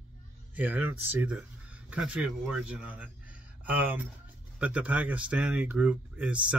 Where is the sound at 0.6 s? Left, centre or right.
Centre.